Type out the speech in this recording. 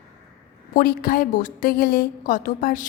পরীক্ষায় বসতে গেলে কত পার্সেন্ট।